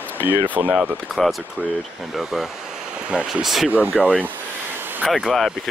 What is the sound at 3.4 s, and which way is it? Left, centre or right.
Speech, centre.